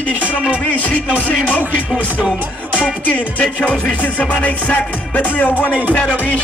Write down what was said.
Když promluvíš, lítnou se jim mouchy k ústům. Pupky tečou z vyštěsovaných sak, betliovaný férový.